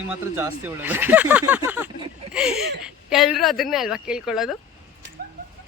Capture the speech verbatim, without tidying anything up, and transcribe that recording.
ಮಾತ್ರ ಜಾಸ್ತಿ ಒಳ್ಳೇದು. ಎಲ್ಲರೂ ಅದನ್ನೇ ಅಲ್ವಾ ಕೇಳ್ಕೊಳ್ಳೋದು.